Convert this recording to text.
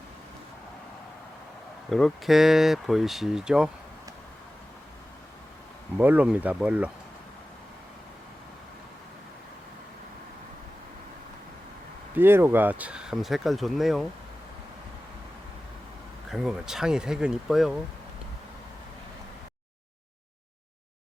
이렇게 보이시죠? 멀로입니다. 멀로. 삐에로가 참 색깔 좋네요. 그런 거면 창이 색은 이뻐요.